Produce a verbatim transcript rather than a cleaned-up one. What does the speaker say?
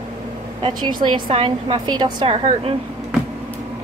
That's usually a sign my feet will start hurting.